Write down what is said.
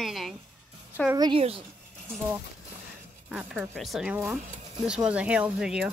Raining. So our video's, well, not purpose anymore. This was a hail video.